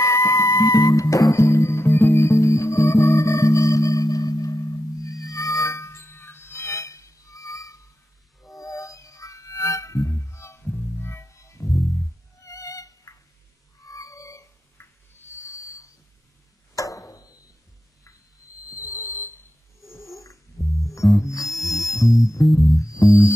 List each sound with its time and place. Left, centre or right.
0.0 s music: left
8.4 s music: centre
8.6 s music: left
12.4 s music: left
16.7 s a sound: left
19.8 s a sound: centre
20.6 s music: left
21.1 s music: left
21.5 s music: centre
22.8 s music: left